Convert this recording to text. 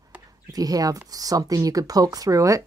If you have something you could poke through it.